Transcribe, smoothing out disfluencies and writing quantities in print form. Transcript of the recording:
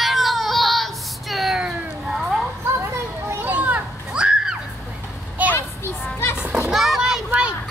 I'm a monster. No. That's disgusting. No, wait, wait.